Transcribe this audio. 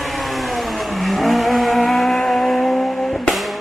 (no speech)